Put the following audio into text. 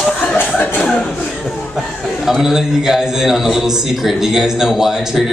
I'm gonna let you guys in on a little secret. Do you guys know why Trader